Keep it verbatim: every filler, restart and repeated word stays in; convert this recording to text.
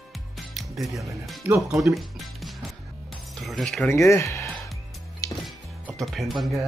दे दिया मैंने। लो खाओ तिमी, थोड़ा रेस्ट करेंगे। अब तो फैन बन गया।